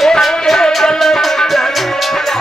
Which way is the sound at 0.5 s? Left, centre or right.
Centre.